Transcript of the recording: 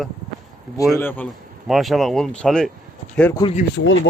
Boy, Şöyle yapalım. Maşallah oğlum Salih Herkül gibisin oğlum.